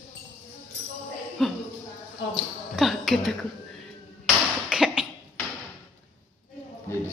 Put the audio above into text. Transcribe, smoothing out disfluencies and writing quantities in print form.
Kaget aku. Oke.